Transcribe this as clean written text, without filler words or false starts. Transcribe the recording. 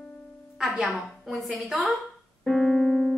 Abbiamo un semitono.